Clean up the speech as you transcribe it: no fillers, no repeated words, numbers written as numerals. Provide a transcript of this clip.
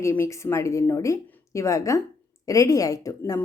Mix ಮಾಡಿದ್ದೀನಿ ನೋಡಿ. ಇವಾಗ ರೆಡಿ ಆಯಿತು ನಮ್ಮ.